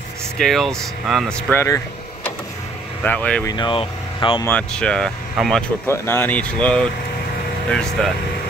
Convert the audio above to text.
Scales on the spreader. That way we know how much we're putting on each load. There's the